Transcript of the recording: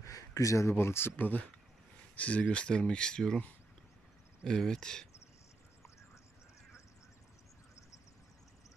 Güzel bir balık zıpladı. Size göstermek istiyorum. Evet.